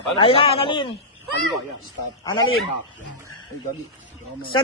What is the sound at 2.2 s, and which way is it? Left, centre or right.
Speech, centre.